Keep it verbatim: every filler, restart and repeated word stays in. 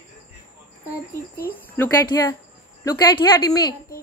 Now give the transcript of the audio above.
What is this? Look at here. Look at here, Timmy.